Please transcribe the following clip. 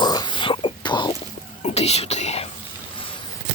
Упав. Іди сюди.